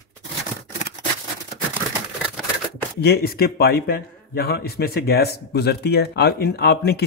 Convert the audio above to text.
ये इसके पाइप है, यहाँ इसमें से गैस गुजरती है। आपने